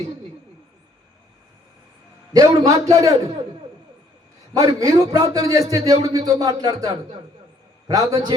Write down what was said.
దేవుడు మాట్లాడాడు. మరి మీరు ప్రార్థన చేస్తే దేవుడు మీతో మాట్లాడతాడు. ప్రార్థన.